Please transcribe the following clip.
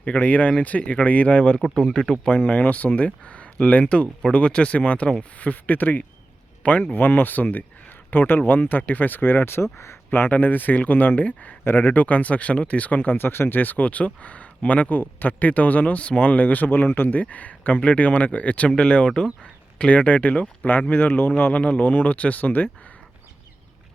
ఇక్కడ ఈ రాయి నుంచి ఇక్కడ ఈ రాయి వరకు 22.9 వస్తుంది. లెంత్ పొడుగు వచ్చేసి మాత్రం 53.1 వస్తుంది. Total 135 square yards plot అనేది సేల్కుందండి. Ready to construction, తీసుకొని కన్స్ట్రక్షన్ చేసుకోవచ్చు. మనకు 30,000 స్మాల్ నెగోషియబుల్ ఉంటుంది. కంప్లీట్గా మనకు HMDA layout, clear title. Plot మీద లోన్ కావాలన్నా లోన్ కూడా వచ్చేస్తుంది.